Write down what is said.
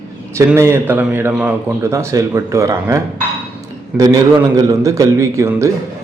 சென்னையை தலைமையிடமாக கொண்டு தான் செயல்பட்டு வராங்க. இந்த நிறுவனங்கள் வந்து கல்விக்கு வந்து